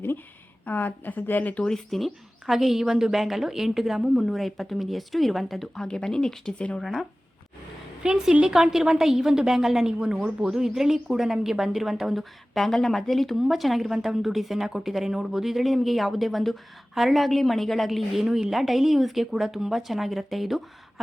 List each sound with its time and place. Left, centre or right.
0.6 s a woman's voice: left
1.7 s a woman's voice: centre
5.8 s speech: centre
8.0 s a woman's voice: centre
12.5 s a woman's voice: centre
13.3 s a woman's voice: centre
18.3 s a woman's voice: centre